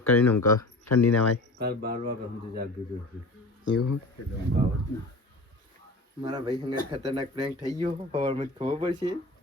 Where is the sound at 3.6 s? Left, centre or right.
Left.